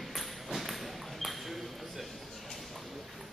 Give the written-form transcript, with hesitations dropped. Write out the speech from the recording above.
2-6.